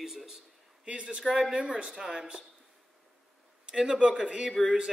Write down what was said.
Jesus. He's described numerous times in the book of Hebrews.